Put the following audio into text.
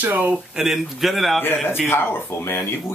Show and then get it out. Yeah, that's powerful, man.